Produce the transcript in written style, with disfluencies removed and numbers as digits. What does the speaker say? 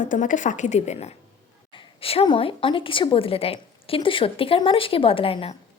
তোমাকে ফাঁকি দেবে না। সময় অনেক কিছু বদলে দেয়, কিন্তু সত্যিকার মানুষকে বদলায় না।